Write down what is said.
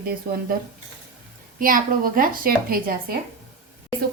દેશું અંદર, ત્યાં આપણો વઘાર સેટ થઈ જશે.